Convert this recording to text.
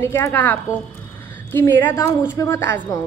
मैंने क्या कहा आपको कि मेरा दांव मुझ पे मत आजमाओ।